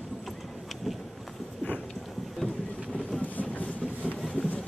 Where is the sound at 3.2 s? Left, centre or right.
Left.